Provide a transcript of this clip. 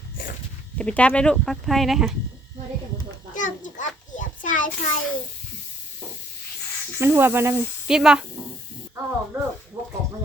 จะไปจับได้ลูกปลั๊กไฟได้ค่ะ จับจุกเปียบชายไฟ มันหัวบ่นะมันปิดบ่ เอาออกเด้อหัวกอกมัน